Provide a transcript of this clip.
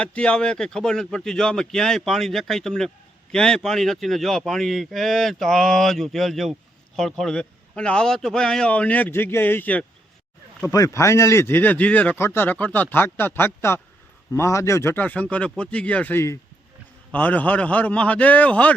ક્યાંથી આવે કંઈ ખબર નથી પડતી. જો આમાં ક્યાંય પાણી દેખાય તમને? ક્યાંય પાણી નથી ને જો આ પાણી એ તાજું તેલ જેવું ખળખળ વે. અને આવા તો ભાઈ અહીંયા અનેક જગ્યાએ છે. તો ભાઈ ફાઇનલી ધીરે ધીરે રખડતા રખડતા, થાકતા થાકતા મહાદેવ જટાશંકરે પહોંચી ગયા છે. હર હર હર મહાદેવ હર.